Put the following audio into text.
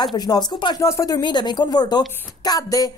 Platinovski. O Platinovski foi dormir também, quando voltou, cadê?